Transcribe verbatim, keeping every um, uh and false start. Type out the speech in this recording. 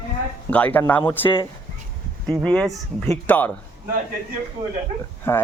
গাড়িটার নাম হচ্ছে টিভিএস ভিক্টর। হ্যাঁ।